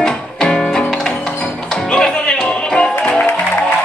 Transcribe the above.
Lucas Tadeo, un applauso!